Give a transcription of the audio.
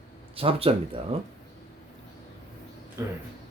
잡자입니다.